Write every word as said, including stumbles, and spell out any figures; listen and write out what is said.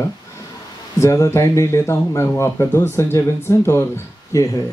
ज़्यादा टाइम नहीं लेता हूँ। मैं हूँ आपका दोस्त संजय विंसेंट और ये है।